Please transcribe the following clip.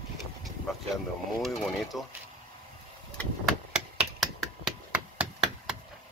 Va quedando muy bonito.